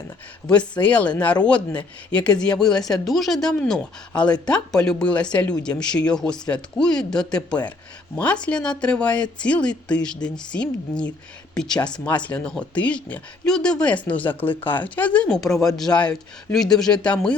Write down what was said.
Веселе, народне, яке з'явилося дуже давно, але так полюбилося людям, що його святкують дотепер. Масляна триває цілий тиждень, 7 днів. Під час масляного тижня люди весну закликають, а зиму проводжають. Люди вже.